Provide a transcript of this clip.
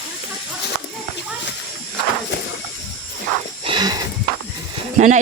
Nana.